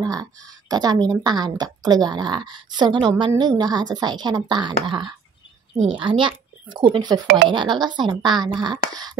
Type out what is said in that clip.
นะคะ ก็จะมีน้ำตาลกับเกลือนะคะ ส่วนขนมมันนึ่งนะคะ จะใส่แค่น้ำตาลนะคะ นี่อันเนี้ยขูดเป็นฝอยๆเนี่ยแล้วก็ใส่น้ำตาลนะคะ